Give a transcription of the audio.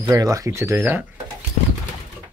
Very lucky to do that.